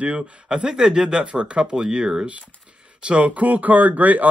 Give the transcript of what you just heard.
Do. I think they did that for a couple of years. So cool card, great.